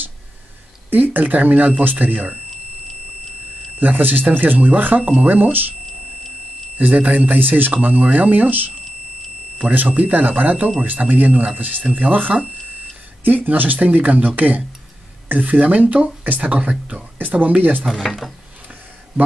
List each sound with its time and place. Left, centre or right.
0.8 s speech: right
2.9 s a sound: centre
3.8 s speech: right
6.8 s speech: right
7.3 s speech: right
9.8 s speech: right
17.2 s speech: right